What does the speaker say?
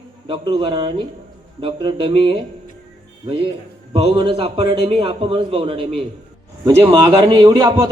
Doctor उभा राहणार आणि डॉक्टर डमी आहे. म्हणजे भाऊ म्हणच आप्पाना डमी, आप्पा म्हणच भाऊना डमी आहे. म्हणजे माघारणी एवढी आपा.